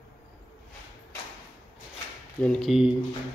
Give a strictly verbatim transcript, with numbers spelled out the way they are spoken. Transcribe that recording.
जौन की।